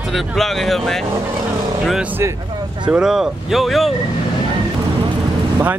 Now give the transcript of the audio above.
To the blogger here, man. Real shit. Say what up. Yo, yo. Behind.